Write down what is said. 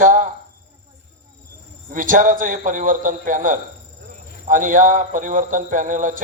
विचाराचं हे परिवर्तन पॅनल आणि या परिवर्तन पॅनलाच्या.